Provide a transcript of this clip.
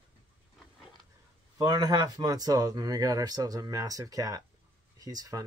4.5 months old, and we got ourselves a massive cat. He's fun.